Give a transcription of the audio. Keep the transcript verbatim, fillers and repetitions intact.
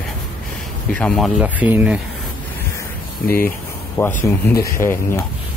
Diciamo alla fine di quasi un decennio.